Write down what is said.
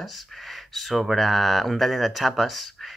Sobre un taller de xapes.